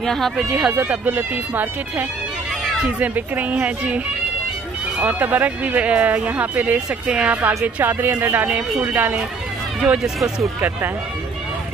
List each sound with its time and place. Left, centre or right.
0.0 s speech: centre
0.5 s speech: centre
0.7 s speech: right
5.0 s speech: right